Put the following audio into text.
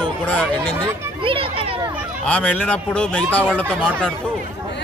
కూడా వెళ్ళింది. ఆమె వెళ్ళినప్పుడు మిగతా వాళ్ళతో మాట్లాడుతూ